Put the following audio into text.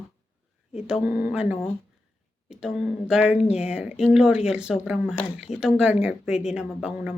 Itong ano, itong Garnier, yung L'Oreal sobrang mahal. Itong Garnier pwede na, mabango na.